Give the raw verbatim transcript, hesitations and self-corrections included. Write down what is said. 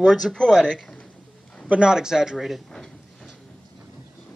Words are poetic, but not exaggerated.